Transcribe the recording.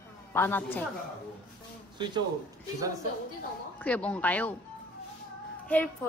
만화책. 所以就 계산했어? 그게 뭔가요? 헬퍼.